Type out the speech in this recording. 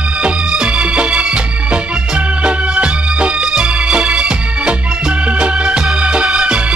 (no speech)